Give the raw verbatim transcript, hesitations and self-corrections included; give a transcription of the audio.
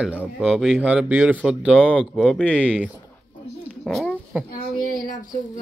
Hello, Bobby. What a beautiful dog, Bobby. Oh. Oh yeah, he loves all.